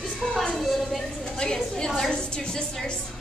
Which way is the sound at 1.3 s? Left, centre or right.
Centre.